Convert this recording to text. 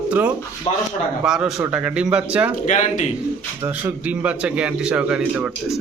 মাত্র 1200 টাকা। 1200 টাকা। ডিম বাচ্চা গ্যারান্টি। দর্শক, ডিম বাচ্চা গ্যারান্টি সহকারে নিতে পারতেছে।